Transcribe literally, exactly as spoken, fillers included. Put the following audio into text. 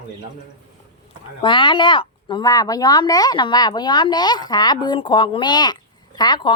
เล่นน้ำเลย มาแล้วน้ำว่าบ่ยอมเด้น้ำว่าบ่ยอมเด้ขาบืนของแม่ ขาของ